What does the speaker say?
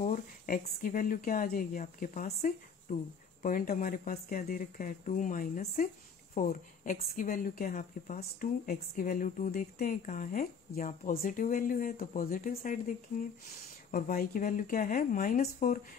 4, x की value क्या आ जाएगी आपके पास 2। पॉइंट हमारे पास क्या दे रखा है 2 -4। x की वैल्यू क्या है आपके पास 2, x की वैल्यू 2 देखते हैं कहाँ है, यहाँ पॉजिटिव वैल्यू है तो पॉजिटिव साइड देखेंगे। और y की वैल्यू क्या है -4।